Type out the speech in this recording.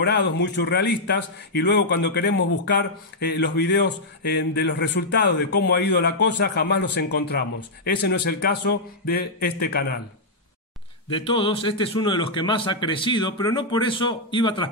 Muy surrealistas, y luego cuando queremos buscar los videos de los resultados de cómo ha ido la cosa, jamás los encontramos. Ese no es el caso de este canal. De todos, este es uno de los que más ha crecido, pero no por eso iba a